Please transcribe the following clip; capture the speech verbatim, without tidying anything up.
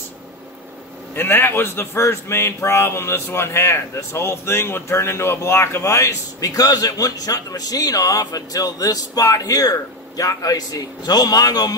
And that was the first main problem this one had. This whole thing would turn into a block of ice because it wouldn't shut the machine off until this spot here got icy. So Mongo